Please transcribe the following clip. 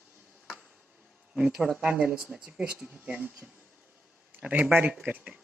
आणि थोडं कांद्या लसणाची पेस्ट घेते आणखी. आता हे बारीक करते.